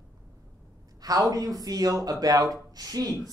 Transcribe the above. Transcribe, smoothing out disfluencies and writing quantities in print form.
How do you feel about cheese?